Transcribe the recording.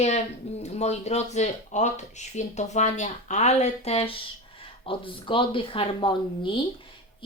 Moi drodzy, od świętowania, ale też od zgody, harmonii.